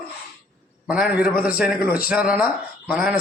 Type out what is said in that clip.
మా నాయన వీరభద్ర సైనికులు వచ్చినారు నాన్న. మా నాయన.